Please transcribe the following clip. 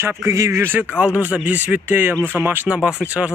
Shapka kiyip júrsek, aldımızda velosipedte ya bolmasa mashinadan basıń shıǵarsań.